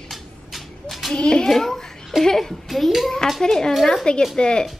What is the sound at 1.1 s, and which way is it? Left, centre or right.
Speech, centre.